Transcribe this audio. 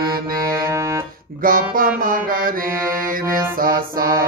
ने। गा प म ग रे रे सा सा।